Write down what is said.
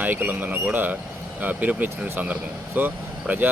నాయకులందరినీ కూడా పిలుపునిచ్చిన సందర్భం. సో ప్రజా